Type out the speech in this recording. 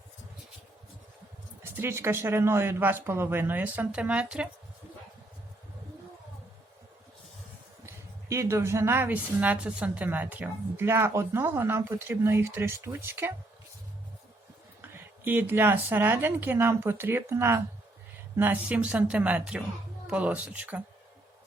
Стрічка шириною 2,5 см і довжина 18 см. Для одного нам потрібно їх три штучки. І для серединки нам потрібна на 7 см полосочка.